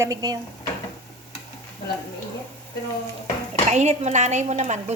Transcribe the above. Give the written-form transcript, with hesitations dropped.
Lamig ngayon. Wala, mainit. Pero Painit mo nanay mo naman.